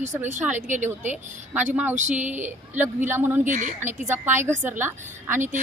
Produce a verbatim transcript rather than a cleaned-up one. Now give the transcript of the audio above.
सगळे शाळेत गेले होते. माझी मावशी लघवीला म्हणून गेली आणि तिचा पाय घसरला आणि ते.